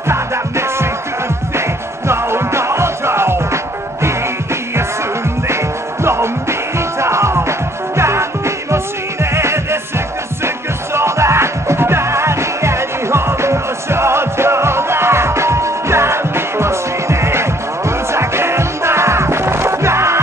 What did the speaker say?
ただ飯食ってのうのうといい休んでのんびりと何にもしねえですくすく育何が日本の象徴だ。何にもしねえふざけんな。